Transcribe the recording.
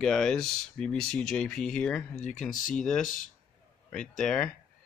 Guys, BBCJP here. As you can see this right there.